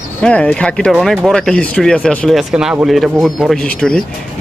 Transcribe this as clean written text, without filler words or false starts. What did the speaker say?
হ্যাঁ, এই খাকিটার অনেক বড় একটা হিস্টোরি আছে, আসলে আজকে না বলি, এটা বহুত বড় হিস্টোরি।